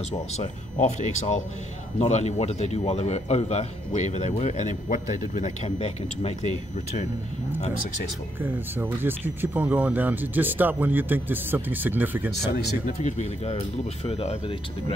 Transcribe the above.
As well. So after exile, not only what did they do while they were over wherever they were, and then what they did when they came back and to make their return successful. Okay, so we'll just keep on going down. Just stop when you think there's something significant Something significant. We're going to go a little bit further over there to the